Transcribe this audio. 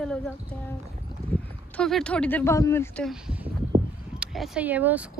चलो जाते हैं, तो फिर थोड़ी देर बाद मिलते हैं। ऐसा ही है वो।